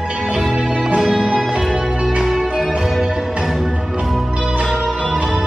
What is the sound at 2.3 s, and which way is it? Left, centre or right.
Music, centre.